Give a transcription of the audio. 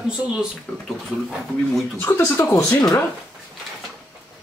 Com soluço. Eu tô com soluço porque comi muito. Escuta, você tocou o sino já?